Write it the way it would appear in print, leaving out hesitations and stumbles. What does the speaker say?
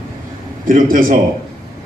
비롯해서.